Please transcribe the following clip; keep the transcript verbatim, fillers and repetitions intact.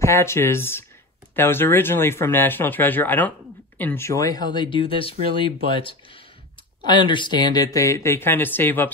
Patches that was originally from National Treasure. I don't enjoy how they do this really, but I understand it. They, they kind of save up